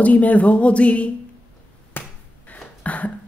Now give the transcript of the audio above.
Vodi me vodi.